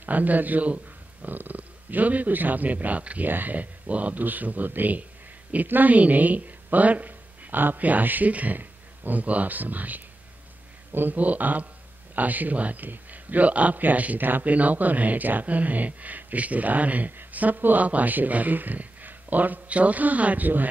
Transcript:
अंदर जो भी कुछ आपने प्राप्त किया है वो आप दूसरों को दें। इतना ही नहीं, पर आपके आश्रित हैं उनको आप संभालें, उनको आप आशीर्वाद दें। जो आपके आश्रित हैं, आपके नौकर हैं, चाकर हैं, रिश्तेदार हैं, सबको आप आशीर्वादित करें। और चौथा हाथ जो है।